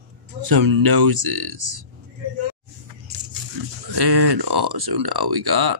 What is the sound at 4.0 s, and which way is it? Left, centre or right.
Speech, right.